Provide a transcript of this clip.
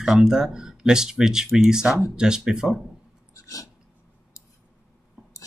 From the list which we saw just before.